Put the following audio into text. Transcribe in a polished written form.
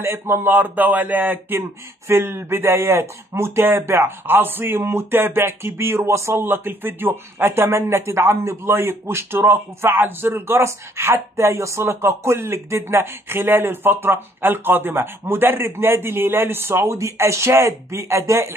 حلقتنا النهارده، ولكن في البدايات متابع عظيم، متابع كبير وصل لك الفيديو، أتمنى تدعمني بلايك واشتراك وفعل زر الجرس حتى يصلك كل جديدنا خلال الفترة القادمة. مدرب نادي الهلال السعودي أشاد بأداء.